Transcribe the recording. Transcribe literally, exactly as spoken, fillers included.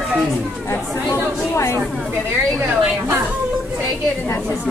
That's the little boy. Okay, there you go. Take it and that's his.